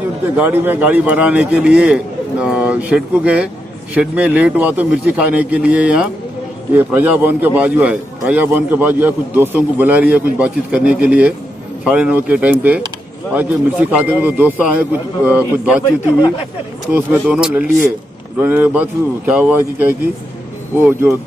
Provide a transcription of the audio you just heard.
उनके गाड़ी में गाड़ी बनाने के लिए शेड को गए, शेड में लेट हुआ तो मिर्ची खाने के लिए यहाँ ये प्रजा भवन के बाजू आए। प्रजा भवन के बाजू आए, कुछ दोस्तों को बुला लिया कुछ बातचीत करने के लिए। 9:30 के टाइम पे आके मिर्ची खाते हुए तो दोस्त आए, कुछ बातचीत हुई तो उसमें दोनों लड़ लिए। लड़ने के बाद क्या हुआ कि क्या है कि वो जो।